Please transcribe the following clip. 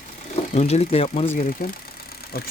Öncelikle yapmanız gereken akü